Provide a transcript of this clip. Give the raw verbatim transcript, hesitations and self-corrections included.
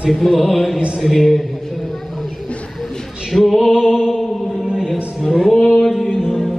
Тепла и света, черная смородина.